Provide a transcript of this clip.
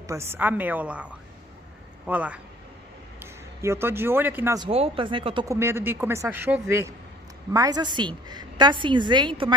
A Mel lá, ó. Ó lá. E eu tô de olho aqui nas roupas, né? Que eu tô com medo de começar a chover. Mas assim, tá cinzento, mas